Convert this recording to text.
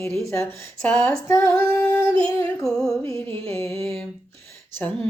சாஸ்தாவின் கோவிலிலே.